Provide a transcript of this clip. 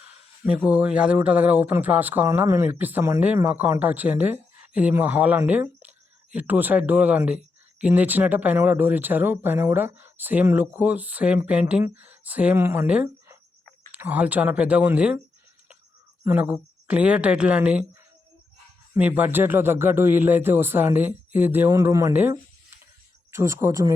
మీకు యాదగిరిగుట్ట దగ్గర open plots కావాలన్నా మేము ఇప్పిస్తామండి. మాకు కాంటాక్ట్ చేయండి. ఇది మా హాల్ అండి. ఈ two side door అండి. కింద ఇచ్చినట్టే పైన కూడా డోర్ ఇచ్చారు. పైన కూడా same look, same painting, same అండి. హాల్ చాలా పెద్దగా ఉంది. మనకు క్లియర్ టైటిల్ అండి. మీ బడ్జెట్లో తగ్గట్టు ఇల్లు అయితే వస్తాయండి. ఇది దేవుని రూమ్ అండి. చూసుకోవచ్చు మీరు.